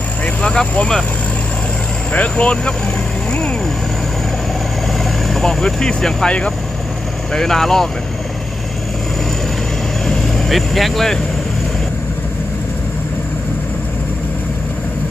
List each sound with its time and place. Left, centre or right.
0.4 s speech: centre
2.1 s speech: left
5.3 s speech: centre
7.3 s speech: centre
10.5 s speech: centre